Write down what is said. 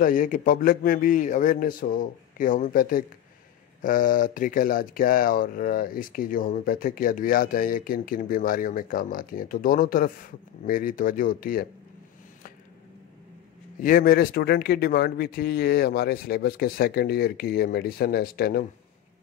ये कि पब्लिक में भी अवेयरनेस हो कि होम्योपैथिक तरीका इलाज क्या है और इसकी जो होम्योपैथिक की अद्वियात हैं ये किन किन बीमारियों में काम आती हैं। तो दोनों तरफ मेरी तवज्जो होती है। ये मेरे स्टूडेंट की डिमांड भी थी, ये हमारे सिलेबस के सेकंड ईयर की ये मेडिसिन है स्टेनम।